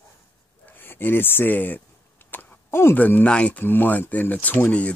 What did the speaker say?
And it said, on the 9th month and the 20th